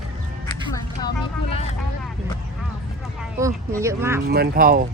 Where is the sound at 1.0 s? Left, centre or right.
Centre.